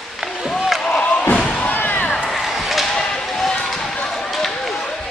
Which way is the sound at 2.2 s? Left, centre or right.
Centre.